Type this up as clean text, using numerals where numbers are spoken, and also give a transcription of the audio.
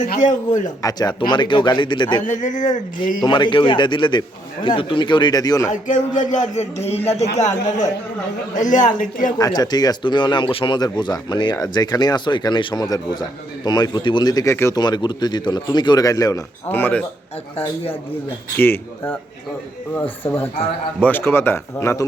দিয়ে কইলাম। আচ্ছা, তোমারে কেউ গালি দিলে দেখ, তোমারে কেউ ইটা দিলে দেখ, কিন্তু তুমি কেউ ইটা দিও না। আর কেউ দেই না দেখে আনলে এলে আনলে। আচ্ছা ঠিক আছে, তুমি অনেক আমাকে সমাজের বোঝা, মানে যেখানে আসো এখানেই সমাজের বোঝা। তোমার প্রতিবন্ধী থেকে কেউ তোমার গুরুত্ব দিত না, তুমি কেউ গাইলেও না তোমার। একটা ইয়া দিবে। কি? বয়স্ক ভাতা। বয়স্ক ভাতা না তুমি।